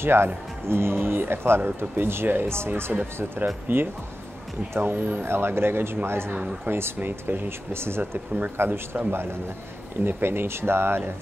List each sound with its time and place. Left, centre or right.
0.0 s speech: right
2.9 s speech: right
3.6 s speech: right